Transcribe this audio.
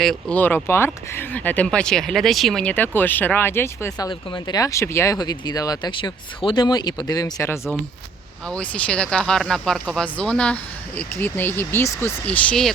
Лоро парк. Тим паче глядачі мені також радять, писали в коментарях, щоб я його відвідала. Так що сходимо і подивимося разом. А ось іще така гарна паркова зона, квітний гібіскус і ще.